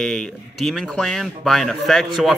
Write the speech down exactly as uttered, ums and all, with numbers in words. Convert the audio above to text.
A Demon Clan by an effect. So